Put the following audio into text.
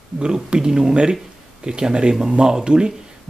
Gruppi di numeri che chiameremo moduli.